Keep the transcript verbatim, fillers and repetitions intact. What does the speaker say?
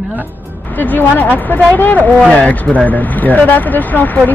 Did you want it expedited or? Yeah, expedited. Yeah. So that's additional forty.